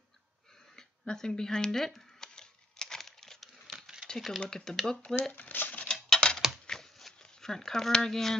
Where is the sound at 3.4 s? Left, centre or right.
Centre.